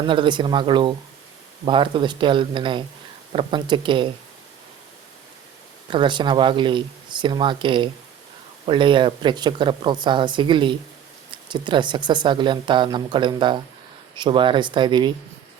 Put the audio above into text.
ಕನ್ನಡದ ಸಿನಿಮಾಗಳು ಭಾರತದಷ್ಟೇ ಅಲ್ಲದೇ ಪ್ರಪಂಚಕ್ಕೆ ಪ್ರದರ್ಶನವಾಗಲಿ, ಸಿನಿಮಾಕ್ಕೆ ಒಳ್ಳೆಯ ಪ್ರೇಕ್ಷಕರ ಪ್ರೋತ್ಸಾಹ ಸಿಗಲಿ, ಚಿತ್ರ ಸಕ್ಸಸ್ ಆಗಲಿ ಅಂತ ನಮ್ಮ ಕಡೆಯಿಂದ ಶುಭ ಹಾರೈಸ್ತಾ ಇದ್ದೀವಿ.